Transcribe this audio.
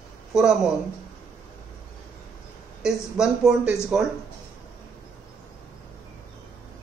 For a month is 1 point is called.